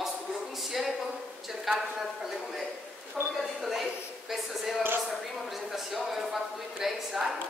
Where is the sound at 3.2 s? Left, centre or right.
Right.